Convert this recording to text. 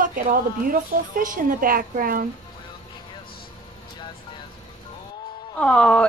Look at all the beautiful fish in the background. Oh,